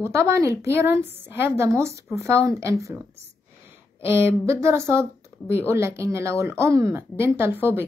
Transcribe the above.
وطبعا ال parents have the most profound influence. بالدراسات بيقولك ان لو الام dental phobic.